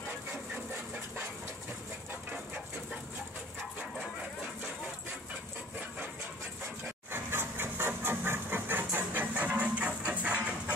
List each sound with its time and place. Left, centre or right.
7.1 s engine: right